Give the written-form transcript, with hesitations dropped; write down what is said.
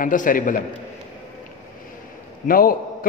And the cerebellum. Now